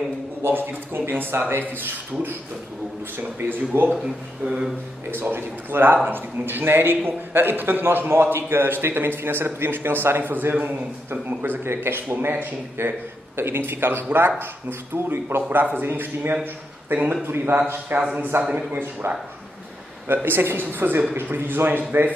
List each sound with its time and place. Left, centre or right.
0.4 s a man's voice: right
3.2 s speech: right
5.2 s a man's voice: right
18.3 s a man's voice: right
18.7 s speech: right
20.2 s a man's voice: right